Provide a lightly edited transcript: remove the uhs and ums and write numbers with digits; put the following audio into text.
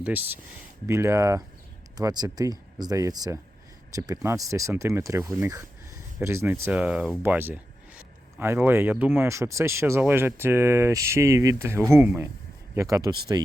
Десь біля 20, здається, чи 15 сантиметрів у них різниця в базі. Але я думаю, що це ще залежить ще й від гуми, яка тут стоїть.